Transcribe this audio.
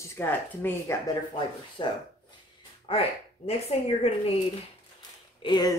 Just got, to me, got better flavor. So, all right, next thing you're going to need is